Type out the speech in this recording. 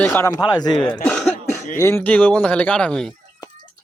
কাটাম ফালাইছে এবার এনতি কই বন্ধ খালি কাটামি।